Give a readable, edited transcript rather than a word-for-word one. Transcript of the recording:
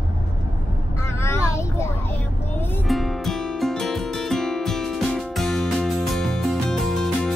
I got.